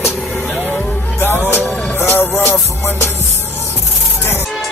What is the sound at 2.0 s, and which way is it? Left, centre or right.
Music, left.